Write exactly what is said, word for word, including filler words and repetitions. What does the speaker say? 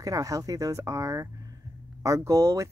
Look at how healthy those are. Our goal with